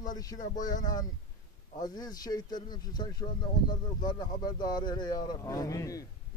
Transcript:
İçine boyanan aziz şehitlerimiz sen şu anda onların ruhlarını haberdar eyle ya Rabbi. Amin.